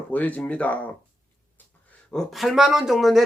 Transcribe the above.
보여집니다. 8만원 정도.